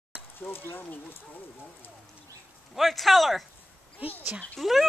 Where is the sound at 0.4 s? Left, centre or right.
Left.